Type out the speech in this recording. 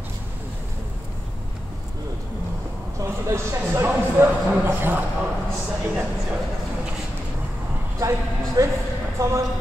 Good. Try and keep those chests open still. Okay, Griff, Tomo.